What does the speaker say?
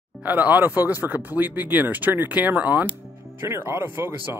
How to autofocus for complete beginners. Turn your camera on. Turn your autofocus on.